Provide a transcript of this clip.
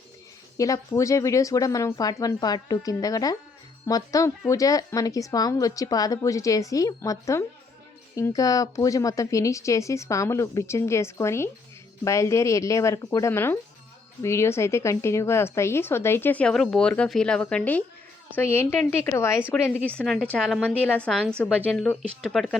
ఇలా పూజ వీడియోస్ కూడా మనం పార్ట్ 1 పార్ట్ 2 కింద కూడా మొత్తం పూజ మనకి స్వాములు వచ్చి పాద పూజ చేసి మొత్తం ఇంకా పూజ మొత్తం ఫినిష్ చేసి స్వాములు బిచ్చం చేసుకొని బయలుదేరి వెళ్ళే వరకు కూడా మనం వీడియోస్ అయితే కంటిన్యూగా వస్తాయి. సో దయచేసి ఎవరు బోర్గా ఫీల్ అవ్వకండి. సో ఏంటంటే ఇక్కడ వాయిస్ కూడా ఎందుకు ఇస్తున్నా అంటే చాలామంది ఇలా సాంగ్స్ భజనలు ఇష్టపడక.